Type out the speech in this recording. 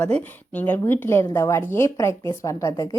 நீங்கள் வீட்டில் இருந்தவாடியே ப்ராக்டிஸ் பண்ணுறதுக்கு.